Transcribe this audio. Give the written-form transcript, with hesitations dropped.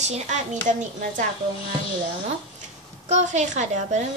ชิ้นอาจมีตำหนิมาจากโรงงานอยู่แล้วเนาะ ก็โอเคค่ะ เดี๋ยวไปเริ่ม